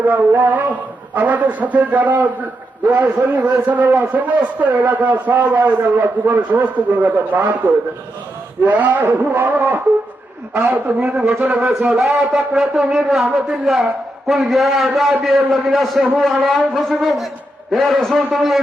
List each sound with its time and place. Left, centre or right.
0.1 s a man's voice: right
8.6 s a man's voice: right
10.8 s a man's voice: right
11.9 s a man's voice: centre